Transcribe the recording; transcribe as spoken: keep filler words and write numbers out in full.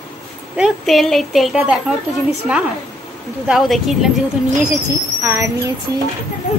তেল, এই তেলটা দেখানোর তো জিনিস না, কিন্তু তাও দেখিয়ে দিলাম যেহেতু নিয়ে এসেছি। আর নিয়েছি।